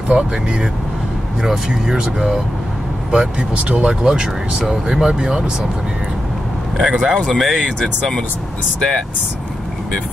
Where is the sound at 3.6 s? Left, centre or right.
Right.